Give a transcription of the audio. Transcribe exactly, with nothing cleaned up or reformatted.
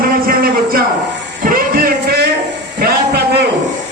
సంవత్సరంలోకి వచ్చాం. క్రోధి అంటే కోపము.